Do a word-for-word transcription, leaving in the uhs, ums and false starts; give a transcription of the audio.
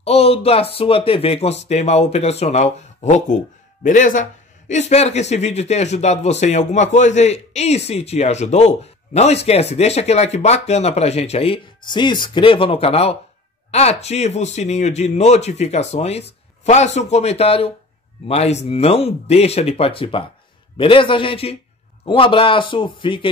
ou da sua T V com sistema operacional Roku. Beleza? Espero que esse vídeo tenha ajudado você em alguma coisa e se te ajudou, não esquece, deixa aquele like bacana pra gente aí, se inscreva no canal, ativa o sininho de notificações, faça um comentário, mas não deixa de participar. Beleza, gente? Um abraço, fiquem